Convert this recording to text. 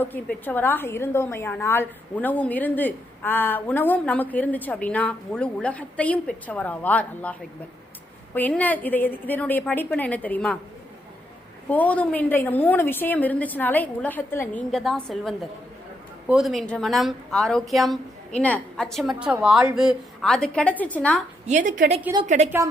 ஆரோக்கியம் பெற்றவராக இருந்தோமையானால் உணவும் இருந்து உணவும் நமக்கு இருந்துச்சு அப்படின்னா முழு உலகத்தையும் பெற்றவராவார். அல்லாஹ் அக்பர். இப்போ என்ன இதனுடைய படிப்பினை என்ன தெரியுமா? போதும் என்ற இந்த மூணு விஷயம் இருந்துச்சுனாலே உலகத்துல நீங்க தான் செல்வந்தர். போதும் என்ற மனம், ஆரோக்கியம், என்ன அச்சமற்ற வாழ்வு, அது கிடைச்சிச்சுன்னா எது கிடைக்குதோ கிடைக்காம.